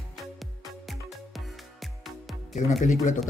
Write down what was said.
Queda una película totalmente.